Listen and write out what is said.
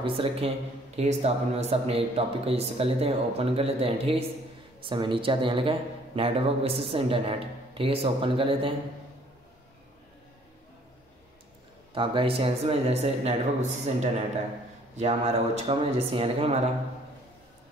रखें, ठीक है। तो अपन बस अपने एक टॉपिक को जैसे कर लेते हैं, ओपन कर लेते हैं, ठीक है। समय नीचे आते हैं, लिखा है network versus internet, ठीक है। इसे ओपन कर लेते हैं। तो आपका इस चैनल में जैसे network versus internet है, यह हमारा हो चुका है। जैसे यहाँ लिखा है हमारा।